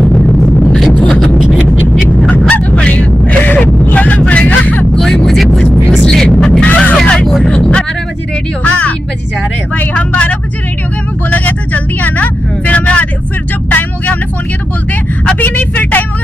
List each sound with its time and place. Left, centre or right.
0.0 s a sound: centre
2.0 s vehicle: centre
4.9 s vehicle: centre
6.7 s a sound: left
7.4 s vehicle: centre
8.6 s music: left
9.8 s vehicle: centre
15.3 s vehicle: left